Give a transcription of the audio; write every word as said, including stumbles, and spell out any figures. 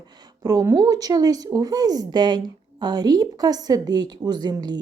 Промучились увесь день, а ріпка сидить у землі.